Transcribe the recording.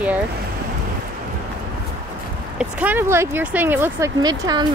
Here. It's kind of like you're saying it looks like Midtown.